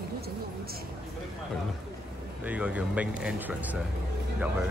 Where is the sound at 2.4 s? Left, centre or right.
Centre.